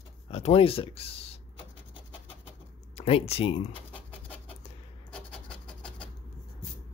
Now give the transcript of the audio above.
26, 19.